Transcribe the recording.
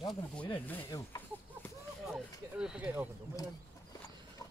You're going to go in a minute, you. Get the roof gate open, don't we then?